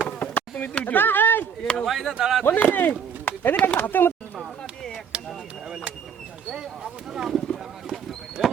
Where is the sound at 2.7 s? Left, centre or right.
Left.